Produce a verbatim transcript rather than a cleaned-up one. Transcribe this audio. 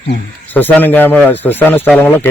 శ్మశానం శ్మశాన స్థలంలో.